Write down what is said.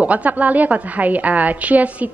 果汁啦，呢一個就係chia seed。